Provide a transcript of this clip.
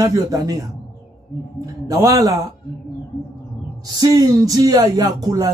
Mnavyodhania, na wala si njia ya kula.